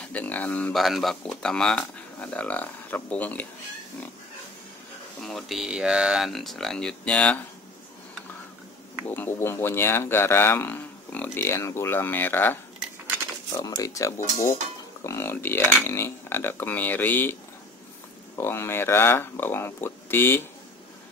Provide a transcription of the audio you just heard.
Dengan bahan baku utama adalah rebung ya. Ini. Kemudian selanjutnya bumbu-bumbunya garam, kemudian gula merah, merica bubuk, kemudian ini ada kemiri, bawang merah, bawang putih,